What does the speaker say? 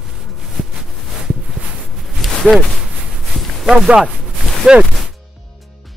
Good. Well done. Good.